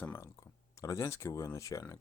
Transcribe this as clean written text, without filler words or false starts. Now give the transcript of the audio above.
Семенко, радянський воєначальник.